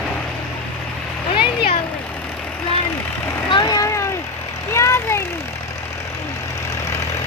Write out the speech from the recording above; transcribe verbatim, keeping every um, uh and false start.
نہیں آویں آویں آویں۔ یاد ہے نہیں۔